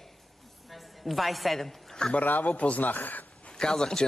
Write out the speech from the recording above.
27. Браво, познах. Казах, че